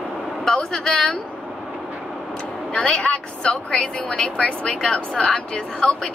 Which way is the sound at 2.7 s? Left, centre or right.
Left.